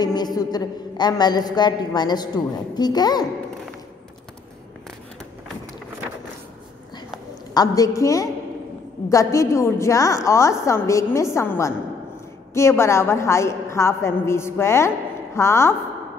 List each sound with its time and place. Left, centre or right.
0.0 s a woman's voice: centre
7.5 s a woman's voice: centre